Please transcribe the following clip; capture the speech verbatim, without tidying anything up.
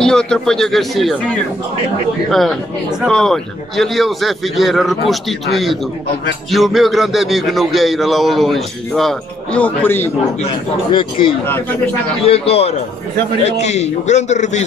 E outro Penha Garcia. Ah, olha, e ali é o Zé Figueira reconstituído. E o meu grande amigo Nogueira lá ao longe. Lá, e o primo, e aqui. E agora, aqui, o grande revisor.